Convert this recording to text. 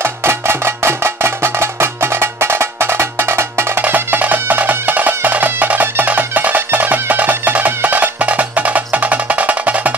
(no speech)